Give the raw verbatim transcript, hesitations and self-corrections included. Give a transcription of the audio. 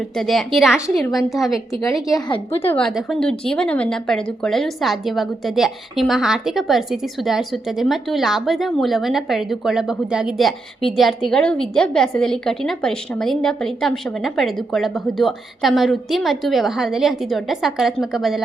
ಇರುತ್ತದೆ. ಈ ರಾಶಿಯಲ್ಲಿರುವಂತಹ ವ್ಯಕ್ತಿಗಳಿಗೆ ಅದ್ಭುತವಾದ ಒಂದು ಜೀವನವನ್ನು ಪಡೆದುಕೊಳ್ಳಲು ಸಾಧ್ಯವಾಗುತ್ತದೆ. ನಿಮ್ಮ ಆರ್ಥಿಕ ಪರಿಸ್ಥಿತಿ ಸುಧಾರಿಸುತ್ತದೆ ಮತ್ತು ಲಾಭದ ಮೂಲವನ್ನು ಪಡೆದುಕೊಳ್ಳಬಹುದಾಗಿದೆ. ವಿದ್ಯಾರ್ಥಿಗಳು ವಿದ್ಯಾಭ್ಯಾಸದಲ್ಲಿ ಕಠಿಣ ಪರಿಶ್ರಮದಿಂದ ಫಲಿತಾಂಶವನ್ನು ಪಡೆದುಕೊಳ್ಳಬಹುದು. ತಮ್ಮ ವೃತ್ತಿ ಮತ್ತು ವ್ಯವಹಾರದಲ್ಲಿ ಅತಿ ದೊಡ್ಡ ಸಕಾರಾತ್ಮಕ ಬದಲಾವಣೆ.